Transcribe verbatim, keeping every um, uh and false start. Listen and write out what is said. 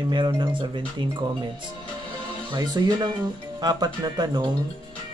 Meron ng seventeen comments. Okay, so yun ang apat na tanong.